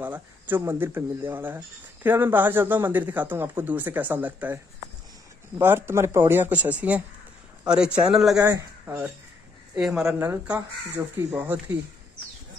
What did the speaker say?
वाला जो मंदिर पे मिलने वाला है। फिर मैं बाहर चलता हूँ, मंदिर दिखाता हूँ आपको दूर से कैसा लगता है। बाहर तुम्हारी पौड़ियाँ कुछ ऐसी हैं और एक चैनल लगा है और ये हमारा नल का जो कि बहुत ही।